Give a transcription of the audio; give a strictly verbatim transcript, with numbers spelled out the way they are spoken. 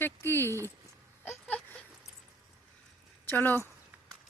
কি? চলো।